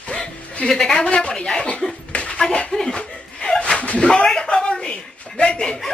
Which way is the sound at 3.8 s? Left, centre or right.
Left.